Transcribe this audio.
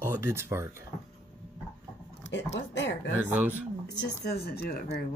Oh, it did spark. It was there. It goes. There it goes. It just doesn't do it very well.